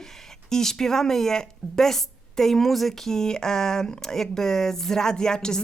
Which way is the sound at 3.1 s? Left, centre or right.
Centre.